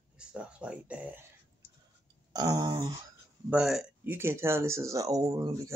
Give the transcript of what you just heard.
and stuff like that. But you can tell this is an old room because